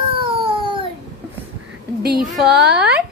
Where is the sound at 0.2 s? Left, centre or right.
Right.